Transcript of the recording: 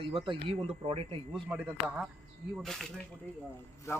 ಇವತ್ತು ಈ ಒಂದು ಪ್ರಾಡಕ್ಟ್ನ ಯೂಸ್ ಮಾಡಿದಂತಹ ಈ ಒಂದು ಕುದುರೆಗುಂಡಿ ಗ್ರಾಮ.